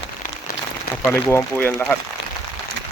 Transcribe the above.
Papaliguan po yan lahat.